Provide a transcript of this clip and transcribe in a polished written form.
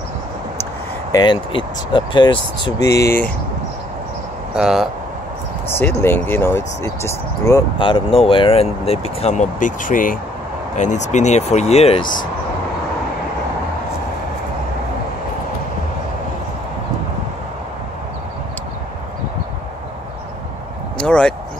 And it appears to be a seedling, you know, it just grew out of nowhere and they become a big tree, and it's been here for years. All right.